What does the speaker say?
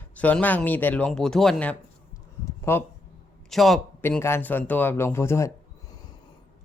ส่วนมากมีแต่หลวงปู่ทวดนะครับ เพราะ ชอบเป็นการส่วนตัวหลวงปู่ทวด